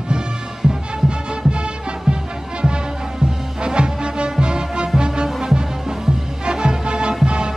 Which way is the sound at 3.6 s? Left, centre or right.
Right.